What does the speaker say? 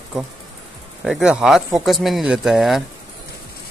को। एक हाथ फोकस में नहीं लेता है यार।